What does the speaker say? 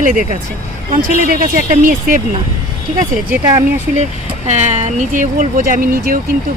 ছেলেদের কাছে, কারণ ছেলেদের কাছে একটা মেয়ে সেভ না, ঠিক আছে? যেটা আমি আসলে নিজে বলবো যে আমি নিজেও কিন্তু।